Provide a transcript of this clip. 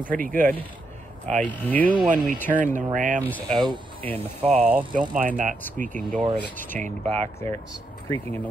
Pretty good. I knew when we turned the rams out in the fall, don't mind that squeaking door that's chained back there, it's creaking in the